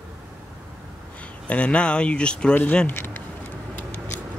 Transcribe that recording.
And then now you just thread it in.